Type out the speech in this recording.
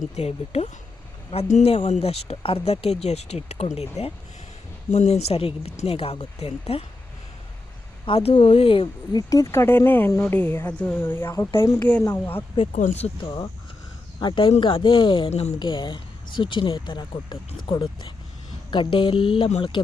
ಅಂತೇಳ್ಬಿಟ್ಟು ಅದನ್ನೇ ಒಂದಷ್ಟು ಅರ್ಧ ಕೆಜಿಯಷ್ಟು ಇಟ್ಕೊಂಡಿದ್ದೆ, ಮುಂದಿನ ಸರಿಗೆ ಬಿತ್ತನೆಗಾಗುತ್ತೆ ಅಂತ. ಅದು ಇಟ್ಟಿದ್ದ ಕಡೆಯೇ ನೋಡಿ, ಅದು ಯಾವ ಟೈಮ್ಗೆ ನಾವು ಹಾಕಬೇಕು ಅನಿಸುತ್ತೋ ಆ ಟೈಮ್ಗೆ ಅದೇ ನಮಗೆ ಸೂಚನೆ ಥರ ಕೊಡುತ್ತೆ. ಗಡ್ಡೆ ಎಲ್ಲ ಮೊಳಕೆ.